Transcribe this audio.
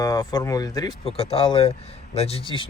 Формулі Дріфт покатали на GT.